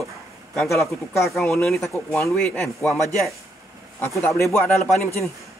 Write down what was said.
Kan kalau aku tukar kan owner ni takut kurang duit kan, kurang bajet. Aku tak boleh buat dah lepas ni macam ni.